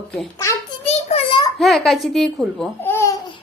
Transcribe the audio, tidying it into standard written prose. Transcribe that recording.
ওকে। কাঁচি দিয়ে খোলো। হ্যাঁ, কাঁচি দিয়ে খুলবো।